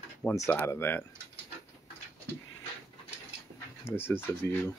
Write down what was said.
One side of that. This is the view.